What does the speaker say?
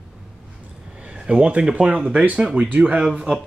And one thing to point out in the basement, we do have up